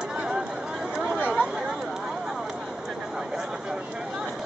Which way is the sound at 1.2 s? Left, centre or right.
Right.